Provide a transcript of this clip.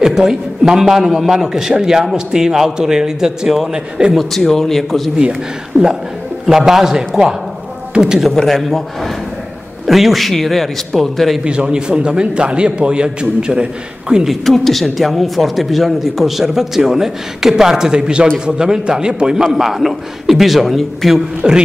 E poi man mano, man mano che scegliamo, stima, autorealizzazione, emozioni e così via. La base è qua. Tutti dovremmo riuscire a rispondere ai bisogni fondamentali e poi aggiungere. Quindi tutti sentiamo un forte bisogno di conservazione che parte dai bisogni fondamentali e poi man mano i bisogni più